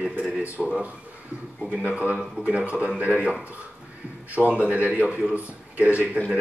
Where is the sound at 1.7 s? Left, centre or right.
Right.